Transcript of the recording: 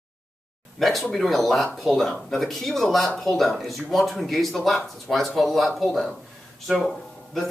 Next, we'll be doing a lat pull down. Now, the key with a lat pull down is you want to engage the lats. That's why it's called a lat pull down. So the